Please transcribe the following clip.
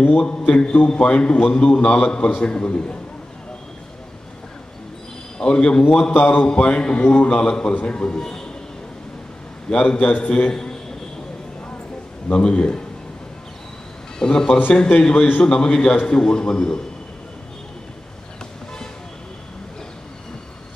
38.14% ಬಂದಿದೆ. ಅವರಿಗೆ 36.34% ಬಂದಿದೆ. ಯಾರಿಗೆ ಜಾಸ್ತಿ? ನಮಗೆ. ಅಂದರೆ ಪರ್ಸೆಂಟೇಜ್ ವೈಸು ನಮಗೆ ಜಾಸ್ತಿ ಓಟ್ ಬಂದಿರೋದು.